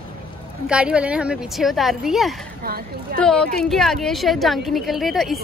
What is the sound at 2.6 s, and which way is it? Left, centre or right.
Speech, right.